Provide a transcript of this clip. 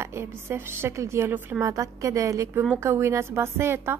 رائع بزاف الشكل ديالو في المذاق كذلك، بمكونات بسيطة.